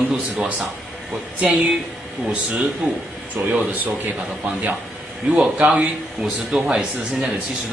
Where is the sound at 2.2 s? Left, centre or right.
Centre.